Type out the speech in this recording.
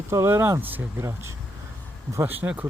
Tolerancję grać. Właśnie.